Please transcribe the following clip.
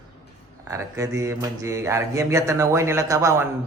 अरे कधी म्हणजे, अरे गेम घेताना वहिनीला का भावान?